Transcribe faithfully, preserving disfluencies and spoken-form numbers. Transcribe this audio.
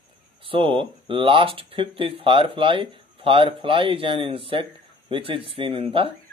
So last fifth is firefly. Firefly is an insect which is seen in the